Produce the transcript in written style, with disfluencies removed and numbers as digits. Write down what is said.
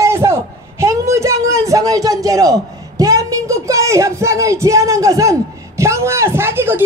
에서 핵무장 완성을 전제로 대한민국과의 협상을 제안한 것은 평화 사기극입니다.